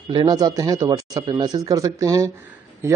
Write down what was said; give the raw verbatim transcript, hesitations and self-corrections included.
लेना चाहते हैं तो व्हाट्सएप पे मैसेज कर सकते हैं।